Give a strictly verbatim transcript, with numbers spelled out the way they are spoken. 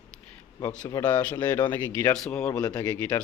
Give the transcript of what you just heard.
Box সোফাটা আসলে এটা অনেকে গিটার সোফা বলে থাকে, গিটার।